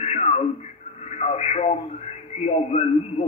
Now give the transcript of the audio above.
South from city of Livorno.